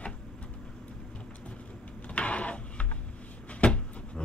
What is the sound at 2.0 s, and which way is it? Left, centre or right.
Printer, left.